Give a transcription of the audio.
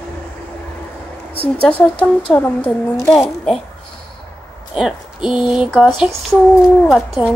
진짜 설탕처럼 됐는데, 네. 이거 색소 같은.